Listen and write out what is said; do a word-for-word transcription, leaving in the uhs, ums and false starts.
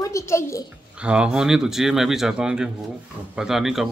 होनी चाहिए। हाँ होनी तो चाहिए, मैं भी चाहता हूँ कि हो, पता नहीं कब।